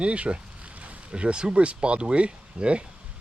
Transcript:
Mniejsze, że suby spadły, nie?